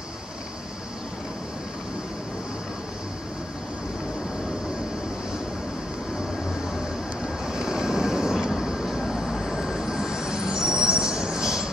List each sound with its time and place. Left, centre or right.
7.4 s vehicle: right
8.8 s vehicle: centre
9.8 s train: centre